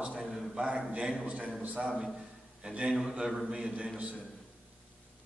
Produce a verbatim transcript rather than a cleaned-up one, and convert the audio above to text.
Was standing in the back, and Daniel was standing beside me, and Daniel looked over at me, and Daniel said,